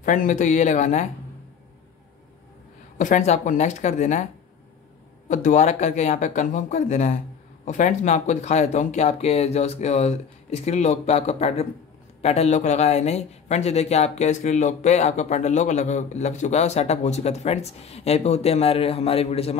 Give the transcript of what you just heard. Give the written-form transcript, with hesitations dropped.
Friend में तो ये लगाना है और फ्रेंड्स आपको नेक्स्ट कर देना है और दोबारा करके यहाँ पे कंफर्म कर देना है। और फ्रेंड्स मैं आपको दिखा देता हूँ कि आपके जो स्क्रीन लॉक पे आपका पैटर्न लॉक लगा है नहीं। फ्रेंड्स ये देखिए आपके स्क्रीन लॉक पे आपका पैटर्न लॉक लग चुका है और सेटअप हो चुका है। तो फ्रेंड्स यहीं पे होते हैं हमारे वीडियो से।